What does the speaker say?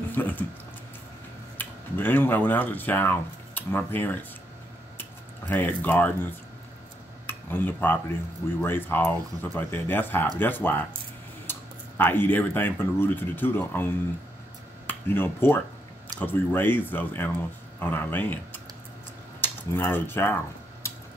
But anyway, when I was a child, my parents had gardens on the property. We raised hogs and stuff like that. That's why I eat everything from the rooter to the tutor on, you know, pork, because we raised those animals on our land when I was a child.